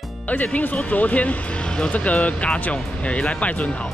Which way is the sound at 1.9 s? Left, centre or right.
Left.